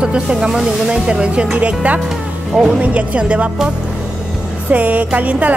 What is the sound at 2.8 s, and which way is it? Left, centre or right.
Speech, right.